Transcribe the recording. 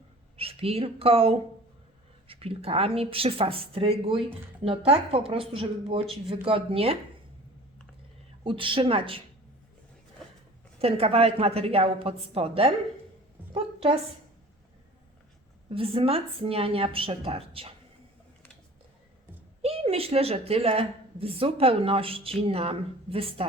szpilką, szpilkami, przyfastryguj. No tak po prostu, żeby było Ci wygodnie utrzymać ten kawałek materiału pod spodem podczas wzmacniania przetarcia. I myślę, że tyle w zupełności nam wystarczy.